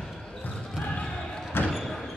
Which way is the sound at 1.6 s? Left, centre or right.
Left.